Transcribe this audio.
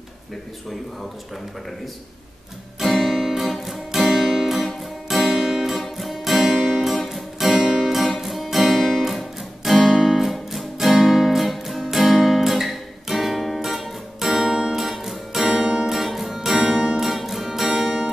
Let me show you how the strumming pattern is.